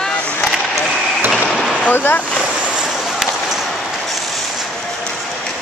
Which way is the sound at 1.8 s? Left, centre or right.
Left.